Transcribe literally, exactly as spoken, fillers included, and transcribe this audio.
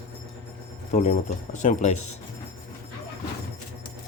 Tuloy mo to. Asa yung place?